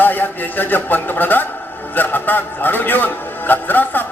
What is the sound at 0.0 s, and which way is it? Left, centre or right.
A man's voice, left.